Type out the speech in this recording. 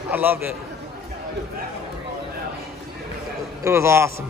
I loved it. It was awesome.